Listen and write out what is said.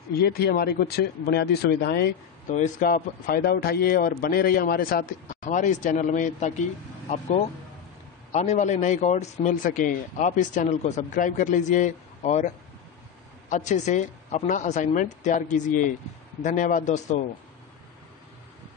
ये थी हमारी कुछ बुनियादी सुविधाएं, तो इसका आप फ़ायदा उठाइए और बने रहिए हमारे साथ हमारे इस चैनल में, ताकि आपको आने वाले नए कोड्स मिल सकें। आप इस चैनल को सब्सक्राइब कर लीजिए और अच्छे से अपना असाइनमेंट तैयार कीजिए। धन्यवाद दोस्तों।